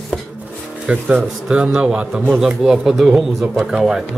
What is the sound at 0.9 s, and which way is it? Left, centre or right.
A man's voice, right.